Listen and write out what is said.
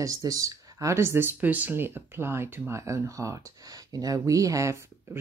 How does this personally apply to my own heart? You know, we have